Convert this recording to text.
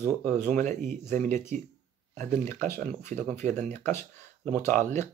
زملائي زميلاتي هذا النقاش، أن أفيدكم في هذا النقاش المتعلق.